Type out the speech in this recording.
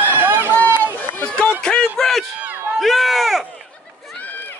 Let's go, Cambridge! Yeah!